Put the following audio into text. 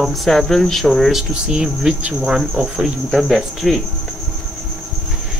Several insurers to see which one offer you the best rate.